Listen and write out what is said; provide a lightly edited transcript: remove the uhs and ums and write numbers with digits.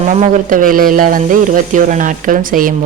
பிரம்ம முகூர்த்த வேலையில் வந்து 21 நாட்களும் செய்யும்.